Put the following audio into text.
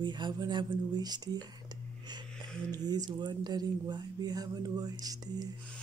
We haven't wished yet, and he's wondering why we haven't wished yet.